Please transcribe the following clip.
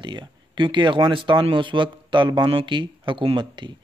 दिया, क्योंकि अफ़गानिस्तान में उस वक्त तालिबानों की हुकूमत थी।